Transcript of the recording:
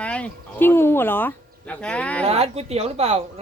ที่งูเหรอ ใช่ ร้านก๋วยเตี๋ยวหรือเปล่า?